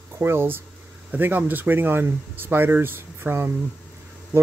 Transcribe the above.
Coils. I think I'm just waiting on spiders from